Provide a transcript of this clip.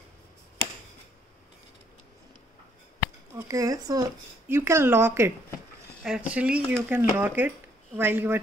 Okay, so you can lock it. Actually, you can lock it while you are